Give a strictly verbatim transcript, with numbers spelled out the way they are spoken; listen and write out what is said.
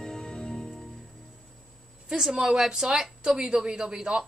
Visit my website, w w w dot.